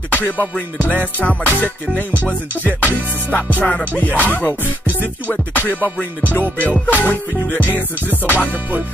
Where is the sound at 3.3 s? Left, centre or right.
Left.